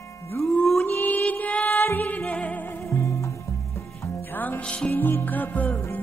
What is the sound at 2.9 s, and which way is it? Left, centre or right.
Music, left.